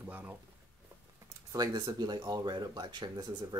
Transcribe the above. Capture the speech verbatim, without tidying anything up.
Bottle. So like this would be like all red with black trim. This is a very